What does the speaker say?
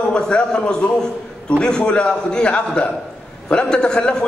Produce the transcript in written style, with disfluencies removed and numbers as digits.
وثاقا والظروف تضيف إلى عقده عقدا، فلم تتخلفوا.